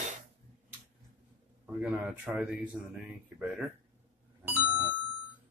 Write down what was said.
We're gonna try these in the new incubator and